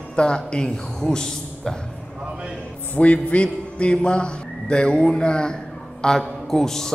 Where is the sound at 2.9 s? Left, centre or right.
Left.